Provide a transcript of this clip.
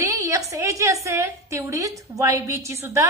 XA ची असेल तेवढीच YB ची सुद्धा.